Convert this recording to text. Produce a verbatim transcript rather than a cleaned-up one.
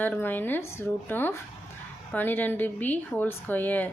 Minus root of பன்னிரெண்டு B whole square.